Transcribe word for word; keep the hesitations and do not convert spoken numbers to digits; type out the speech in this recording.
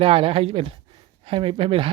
ได้แล้วให้เป็น ให้ไม่ไม่ไม่ได้